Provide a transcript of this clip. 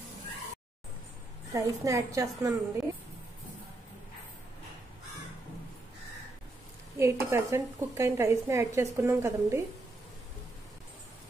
రైస్ని యాడ్ చేస్తున్నానండి. 80% కుక్ అయిన రైస్ని యాడ్ చేసుకున్నాం కదండి.